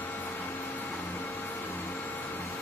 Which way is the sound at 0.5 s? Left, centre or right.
Left.